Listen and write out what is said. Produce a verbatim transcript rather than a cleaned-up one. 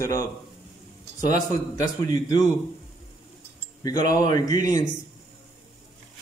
It up. So that's what that's what you do. We got all our ingredients.